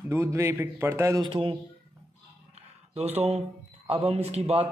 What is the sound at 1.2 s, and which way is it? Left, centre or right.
Speech, right.